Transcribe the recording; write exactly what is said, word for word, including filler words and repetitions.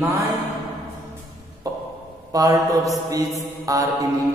Nine part of speech are in.